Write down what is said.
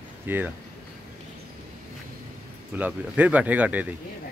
ये रहा गुलाबी, फिर बैठेगा अड्डे ते।